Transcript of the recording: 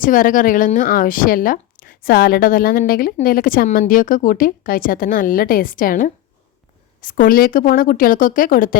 വേറെ കറികളൊന്നും ആവശ്യമല്ല. സാലഡ് അതല്ലാന്നുണ്ടെങ്കിൽ എന്തെങ്കിലുമൊക്കെ ചമ്മന്തിയൊക്കെ കൂട്ടി കഴിച്ചാൽ തന്നെ നല്ല ടേസ്റ്റാണ്. സ്കൂളിലേക്ക് പോണ കുട്ടികൾക്കൊക്കെ കൊടുത്ത്.